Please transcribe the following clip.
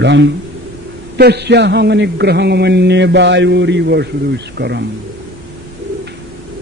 তস্যাহং নিগ্রহং মন্যে বায়োরিব সুদুষ্করম।